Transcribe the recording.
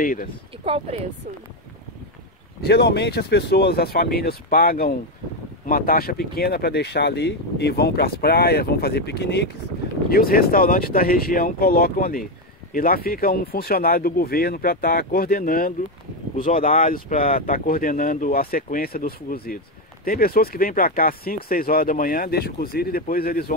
E qual o preço? Geralmente as pessoas, as famílias pagam uma taxa pequena para deixar ali e vão para as praias, vão fazer piqueniques, e os restaurantes da região colocam ali. E lá fica um funcionário do governo para estar coordenando os horários, para estar coordenando a sequência dos cozidos. Tem pessoas que vêm para cá às 5, 6 horas da manhã, deixam o cozido e depois eles vão.